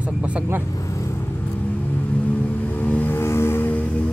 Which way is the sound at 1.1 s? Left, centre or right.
Left.